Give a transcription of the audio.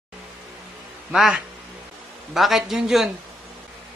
Ma, bakit Junjun?